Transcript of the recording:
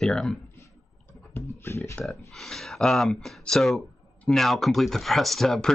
Theorem. Abbreviate that. So now complete the proof.